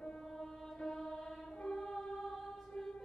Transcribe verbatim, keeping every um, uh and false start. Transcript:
Lord, I want to.